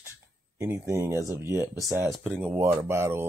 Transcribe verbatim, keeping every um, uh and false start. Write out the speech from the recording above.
anything as of yet besides putting a water bottle.